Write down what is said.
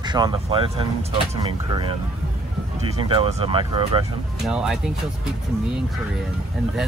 Sean, the flight attendant spoke to me in Korean. Do you think that was a microaggression? No, I think she'll speak to me in Korean and then